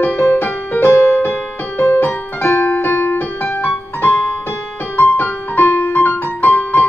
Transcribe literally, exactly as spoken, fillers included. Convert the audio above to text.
(no speech)